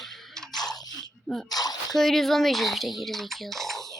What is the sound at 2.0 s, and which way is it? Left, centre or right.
Speech, centre.